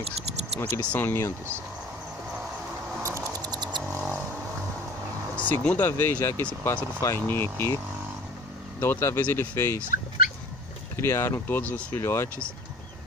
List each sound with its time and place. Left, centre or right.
0.6 s speech: left
3.0 s a sound: right
5.3 s speech: centre
8.7 s speech: left
11.0 s speech: left